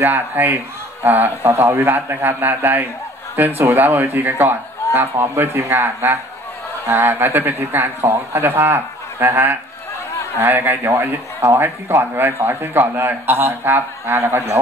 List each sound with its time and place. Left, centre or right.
0.0 s a man's voice: right